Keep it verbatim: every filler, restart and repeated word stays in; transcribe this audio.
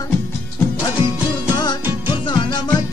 ابھی گرزان گرزان۔